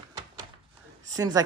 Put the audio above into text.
Seems like